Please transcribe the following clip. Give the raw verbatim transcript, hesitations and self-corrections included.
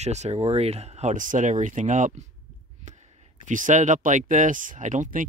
Or worried how to set everything up. If you set it up like this, I don't think